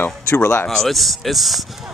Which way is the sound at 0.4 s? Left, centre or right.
Left.